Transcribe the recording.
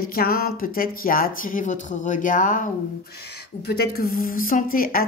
Quelqu'un peut-être qui a attiré votre regard ou peut-être que vous vous sentez